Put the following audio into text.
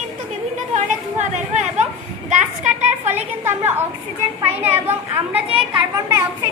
কিন্তু বিভিন্ন ধরনের ধোঁয়া বের হয় এবং গাছ কাটার ফলে কিন্তু আমরা অক্সিজেন পাই না এবং আমরা যে কার্বন ডাই অক্সাইড।